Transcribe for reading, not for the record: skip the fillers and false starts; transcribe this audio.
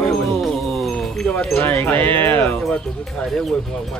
มาอีกแล้ว จะว่าตัวสุดท้ายได้อวยหัวออกมา